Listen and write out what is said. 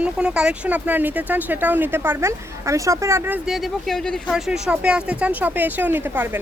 অন্য কোনো কালেকশন আপনারা নিতে চান সেটাও নিতে পারবেন। আমি শপের অ্যাড্রেস দিয়ে দিব, কেউ যদি সরাসরি শপে আসতে চান শপে এসেও নিতে পারবেন।